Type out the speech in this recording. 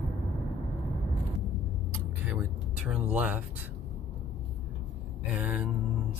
Okay, we turn left and